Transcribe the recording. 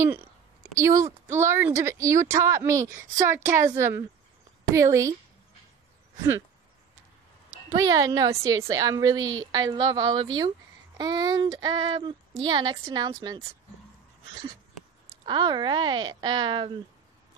You taught me sarcasm, Billy. But yeah, no, seriously, I love all of you. And, yeah, next announcements. Alright.